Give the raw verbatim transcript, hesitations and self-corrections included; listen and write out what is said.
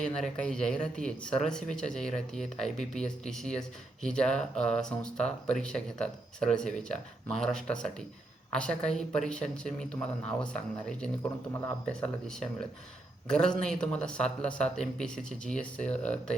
येणाऱ्या काही जाहिराती आहेत, सरळ सेवेच्या जाहिराती आहेत. I B P S, T C S ही ज्या संस्था परीक्षा घेतात सरळ सेवेच्या महाराष्ट्रासाठी, अशा काही परीक्षांचे मी तुम्हाला नावं सांगणार आहे, जेणेकरून तुम्हाला अभ्यासाला दिशा मिळेल. गरज नाही तुम्हाला सातला सात M P S सीचे जी एस.